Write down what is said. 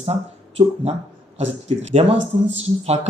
Çok önem arz etmektedir. Demans tanısı için farklı.